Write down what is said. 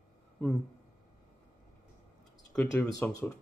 It's good to do with some sort of